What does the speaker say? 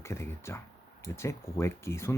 이렇게 되겠죠. 그치? 고액기순.